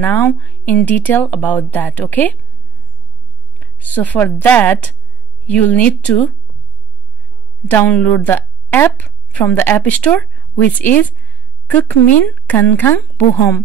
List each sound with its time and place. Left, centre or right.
0.0 s speech: left
0.3 s a woman's voice: left
0.7 s speech: left
3.5 s a woman's voice: left
7.6 s a woman's voice: left
8.4 s a sound: left
9.6 s speech: left
9.8 s speech: left